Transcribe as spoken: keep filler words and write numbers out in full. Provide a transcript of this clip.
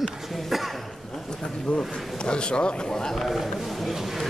That's up.